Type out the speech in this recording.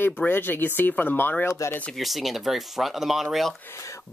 Bridge that you see from the monorail. That is if you're sitting in the very front of the monorail.